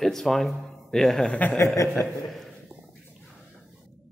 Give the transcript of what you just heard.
It's fine. Yeah.